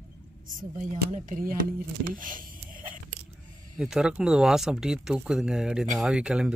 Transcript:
சுவையான பிரியாணி ரெடி. இது திறக்கும்போது வாசம் அப்படியே தூக்குதுங்க, அப்படியே இந்த ஆவி கிளம்பி.